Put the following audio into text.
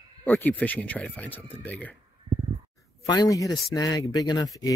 Or keep fishing and try to find something bigger. Finally hit a snag big enough.